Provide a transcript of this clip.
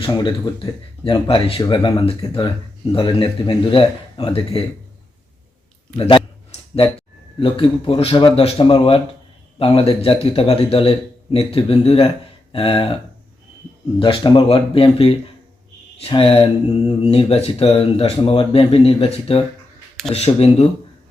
সংগঠিত করতে যেন পারি, সেভাবে আমাদেরকে দলের নেতৃবৃন্দরা আমাদেরকে। লক্ষ্মীপুর পৌরসভার 10 নম্বর ওয়ার্ড বাংলাদেশ জাতীয়তাবাদী দলের নেতৃবৃন্দরা 10 নম্বর ওয়ার্ড বিএনপির নির্বাচিত, 10 নম্বর ওয়ার্ড বিএনপির নির্বাচিত সদস্যবিন্দু।